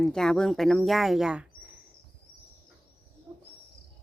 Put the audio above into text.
จ้าเบิ่งไปน้ำย่ายจ้า